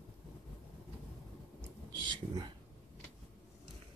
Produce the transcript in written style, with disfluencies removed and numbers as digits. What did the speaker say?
Just gonna.